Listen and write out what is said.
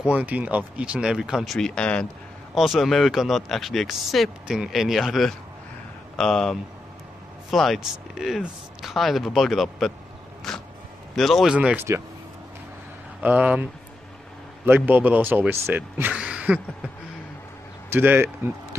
Quarantine of each and every country, and also America not actually accepting any other flights is kind of a bugger up, but there's always a next year. Like Bob Ross always said, today,